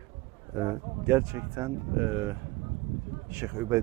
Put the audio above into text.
Gerçekten Şeyh Ubeyd.